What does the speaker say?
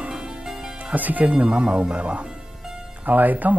Asi keď mi mama umrela. Ale aj to.